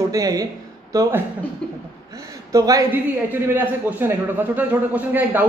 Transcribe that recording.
छोटे हैं ये तो भाई दीदी एक्चुअली मेरे आपसे क्वेश्चन है, छोटा सा, छोटा छोटा क्वेश्चन क्या एक डाउट।